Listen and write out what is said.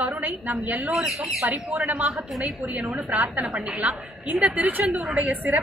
கருணை நம் எல்லோருக்கும் பரிபூரணமாக துணை புரியணும்னு பிரார்த்தனை பண்ணிக்கலாம். இந்த திருச்செந்தூருடைய சிறப்பு.